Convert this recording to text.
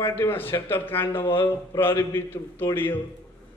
पार्टीमा सेक्टर काण्ड भयो, प्रहरी बीच तोडियो।